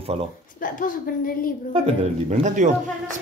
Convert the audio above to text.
Bufalo. Aspetta, posso prendere il libro? Vai a prendere il libro. Intanto io.